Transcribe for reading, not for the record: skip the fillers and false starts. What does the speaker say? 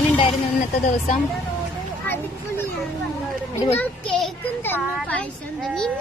ഉണ്ടായിരുന്നു ഇന്നത്തെ ദിവസം? അടിപൊളിയാണ്. കേക്കും തന്നു, പായസം തന്നു.